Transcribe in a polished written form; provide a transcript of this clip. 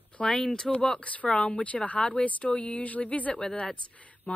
Plain toolbox from whichever hardware store you usually visit, whether that's